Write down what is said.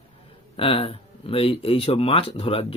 হ্যাঁ, এইসব মাছ ধরার জন্য।